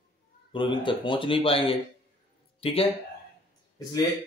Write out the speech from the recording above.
Proving तक पहुंच नहीं पाएंगे, ठीक है। इसलिए।